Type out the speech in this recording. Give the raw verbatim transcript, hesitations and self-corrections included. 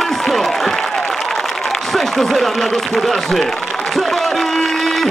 Białystok. sześć do zera dla gospodarzy. Jabari!